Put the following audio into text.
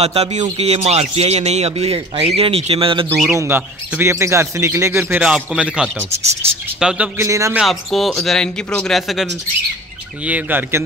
आता भी हूँ कि ये मारती है या नहीं। अभी आएगी ना नीचे, मैं ज़रा दूर होऊंगा तो फिर ये अपने घर से निकलेगी और फिर आपको मैं दिखाता हूँ। तब तक के लिए ना मैं आपको ज़रा इनकी प्रोग्रेस, अगर ये घर के अंदर।